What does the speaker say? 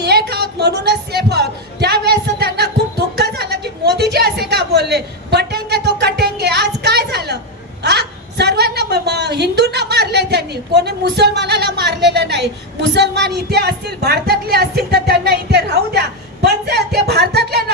एक आहोत म्हणूनच सेफ आहोत. त्यावेळेस त्यांना खूप दुःख झालं की मोदीजी असे का बोलले, बटेंगे तो कटेंगे. आज काय झालं? हा, सर्वांना हिंदूंना मारले त्यांनी, कोणी मुसलमानाला मारलेलं नाही. मुसलमान इथे असतील, भारतातले असतील तर त्यांना इथे राहू द्या, पण जे ते भारतातले.